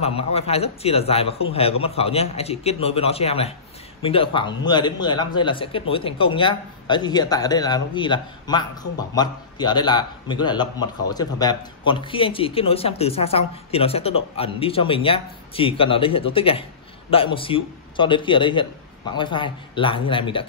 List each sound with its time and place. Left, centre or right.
0.0 s speech: centre